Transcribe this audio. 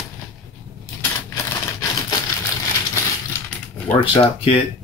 Workshop kit.